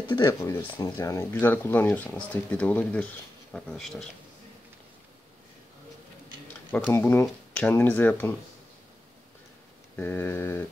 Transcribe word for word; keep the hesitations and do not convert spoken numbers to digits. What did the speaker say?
Tekli de yapabilirsiniz yani. Güzel kullanıyorsanız tekli de olabilir arkadaşlar. Bakın bunu kendinize yapın. Ee,